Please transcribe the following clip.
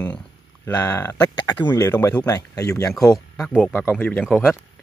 Là tất cả cái nguyên liệu trong bài thuốc này là dùng dạng khô, bắt buộc bà con phải dùng dạng khô hết.